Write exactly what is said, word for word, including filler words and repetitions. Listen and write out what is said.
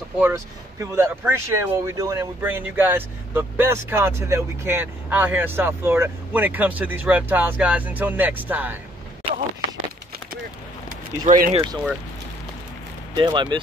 Supporters, people that appreciate what we're doing, and we're bringing you guys the best content that we can out here in South Florida when it comes to these reptiles, guys. Until next time. Oh, shit. He's right in here somewhere. Damn, I missed.